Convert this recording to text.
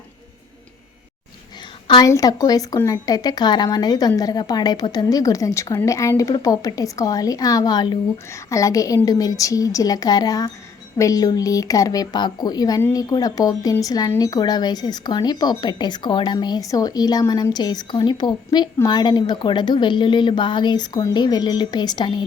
Oil తక్కువ వేసుకున్నట్టయితే కారం అనేది తొందరగా పాడైపోతుంది, గుర్తుంచుకోండి. అండ్ ఇప్పుడు పోపు పెట్టేసుకోవాలి. ఆవాలు, అలాగే ఎండుమిర్చి, జీలకర్ర, వెల్లుల్లి, కరివేపాకు ఇవన్నీ కూడా పోపు దినుసులు అన్నీ కూడా వేసేసుకొని పోపు పెట్టేసుకోవడమే. సో ఇలా మనం చేసుకొని పోపుని మాడనివ్వకూడదు. వెల్లుల్లిలు బాగా వేసుకోండి, వెల్లుల్లి పేస్ట్ అనేది.